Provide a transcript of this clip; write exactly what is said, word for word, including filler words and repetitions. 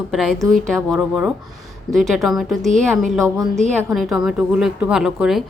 প্রায় দুইটা বড় বড় দুইটা টমেটো দিয়ে আমি লবণ দিয়ে এখন এই টমেটোগুলো একটু ভালো করে।